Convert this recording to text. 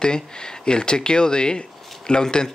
El chequeo de la